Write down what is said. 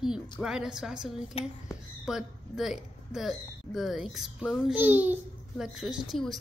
Ride as fast as we can, but the explosion electricity was.